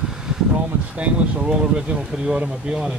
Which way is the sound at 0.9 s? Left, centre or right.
Right.